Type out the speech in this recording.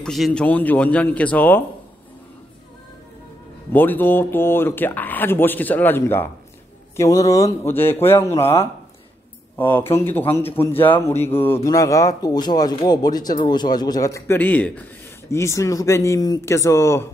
예쁘신 정은주 원장님께서 머리도 또 이렇게 아주 멋있게 잘라줍니다. 오늘은 어제 고향 누나, 경기도 광주 곤잠 우리 그 누나가 또 오셔가지고 머리 자르러 오셔가지고 제가 특별히 이술 후배님께서